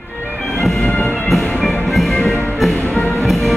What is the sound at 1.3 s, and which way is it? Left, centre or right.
Music, centre.